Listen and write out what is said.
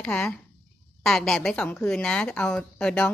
คะ ตากแดดไป2 คืนนะ เอาดอง